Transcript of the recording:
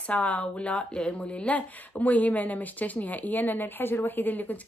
ولا العلم لله. المهم أنا ما شفتهاش نهائيا. أنا الحاجة الوحيدة اللي كنت.